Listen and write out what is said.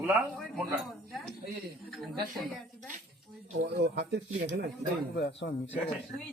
ও হাতের স্প্রিং আছে না? একসঙ্গে মিশে গেছে।